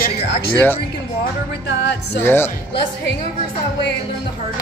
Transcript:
So you're actually drinking water with that, so less hangovers that way. I learned the hard